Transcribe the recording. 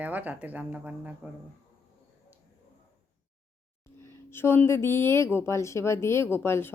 আবার রাতের রান্না বান্না করব। সন্ধে দিয়ে গোপাল সেবা দিয়ে গোপাল।